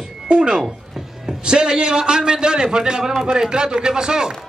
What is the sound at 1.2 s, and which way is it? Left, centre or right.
A man's voice, right.